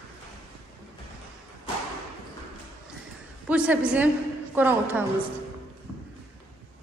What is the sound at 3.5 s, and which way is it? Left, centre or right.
A woman's voice, centre.